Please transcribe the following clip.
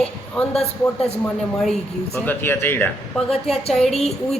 On the spot જ મને મળી ગયું છે. પગથિયા ચડ્યા? પગથિયા ચડી.